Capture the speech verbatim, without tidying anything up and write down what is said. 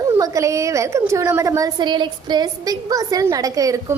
மக்களே, welcome to நம்ம Tamil serial express. Big பாஸில் நடக்க இருக்கும்.